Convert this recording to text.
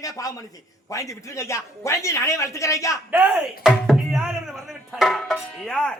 பாவம் மனுஷி, குழந்தை விட்டுருங்க ஐயா. குழந்தை நானே வளர்த்துக்கிறேன் ஐயா. டேய், நீ யார் என்று மறந்து விட்டாயா? நீ யார்?